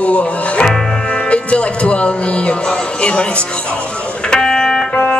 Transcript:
Intelektuální ironickou.